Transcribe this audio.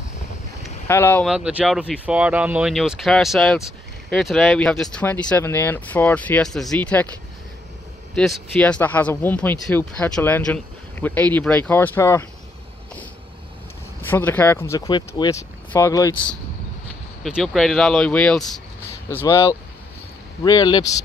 Hello and welcome to Joe Duffy Ford Online News Car Sales. Here today we have this 2017 Ford Fiesta Zetec. This Fiesta has a 1.2 petrol engine with 80 brake horsepower. The front of the car comes equipped with fog lights, with the upgraded alloy wheels as well. Rear lips